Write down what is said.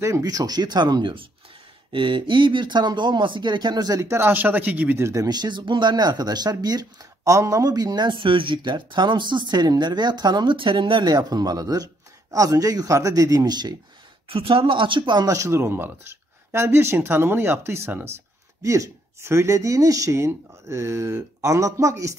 Değil mi? Birçok şeyi tanımlıyoruz. İyi bir tanımda olması gereken özellikler aşağıdaki gibidir demişiz. Bunlar ne arkadaşlar? Bir, anlamı bilinen sözcükler, tanımsız terimler veya tanımlı terimlerle yapılmalıdır. Az önce yukarıda dediğimiz şey. Tutarlı, açık ve anlaşılır olmalıdır. Yani bir şeyin tanımını yaptıysanız, bir, söylediğiniz şeyin anlatmak